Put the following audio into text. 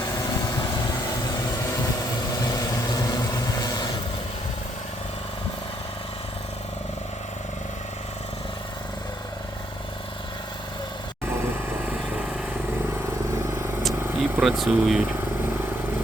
І працюють.